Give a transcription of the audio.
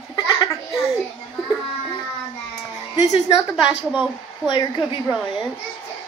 This is not the basketball player Kobe Bryant.